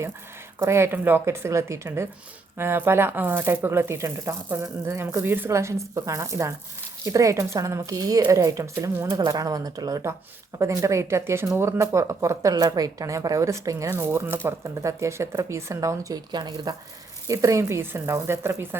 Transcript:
കുറേ ഐറ്റം ലോക്കറ്റ്സുകൾ എത്തിയിട്ടുണ്ട്, പല ടൈപ്പുകൾ എത്തിയിട്ടുണ്ട് കേട്ടോ. അപ്പോൾ ഇത് നമുക്ക് ബീഡ്സ് കളക്ഷൻസ് ഇപ്പോൾ കാണാം. ഇതാണ് ഇത്രയും ഐറ്റംസാണ് നമുക്ക് ഈ ഒരു ഐറ്റംസിൽ 3 കളറാണ് വന്നിട്ടുള്ളത് കേട്ടോ. അപ്പോൾ ഇതിന്റെ റേറ്റ് അത്യാവശ്യം 100-ന്റെ പുറത്തുള്ള റേറ്റാണ് ഞാൻ പറയാം. ഒരു സ്ട്രിങ്ങിന് 100-ന്റെ പുറത്തുണ്ട്. ഇത് അത്യാവശ്യം എത്ര പീസ് ഉണ്ടാവും എന്ന് ചോദിക്കുകയാണെങ്കിൽ ഇതാ ഇത്രയും പീസ് ഉണ്ടാവും. ഇത് എത്ര പീസാണ്?